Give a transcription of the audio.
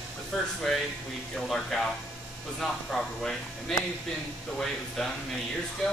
The first way we killed our cow was not the proper way. It may have been the way it was done many years ago.